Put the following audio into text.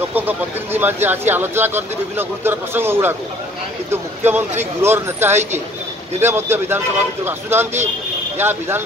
ଲୋକଙ୍କ ପ୍ରତିନିଧିମାନେ ଆସି ଆଲୋଚନା କରନ୍ତି ବିଭିନ୍ନ ଗୁରୁତର ପ୍ରସଙ୍ଗ ଗୁଡ଼ାକୁ, କିନ୍ତୁ ମୁଖ୍ୟମନ୍ତ୍ରୀ ଗୃହର ନେତା ହେଇକି ଦିନେ ମଧ୍ୟ ବିଧାନସଭା ଭିତରକୁ ଆସୁନାହାନ୍ତି। ଏହା ବିଧାନ।